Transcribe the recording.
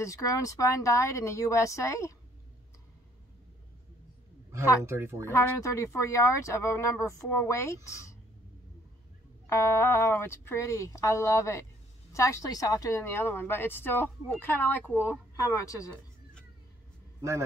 It's grown, spun, dyed in the USA. 134 yards. 134 yards of a number 4 weight. Oh, it's pretty. I love it. It's actually softer than the other one, but it's still kind of like wool. How much is it?